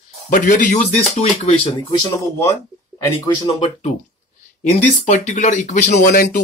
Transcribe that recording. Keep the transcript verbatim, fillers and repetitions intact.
But we have to use these two equations, equation number one and equation number two. In this particular equation one and two,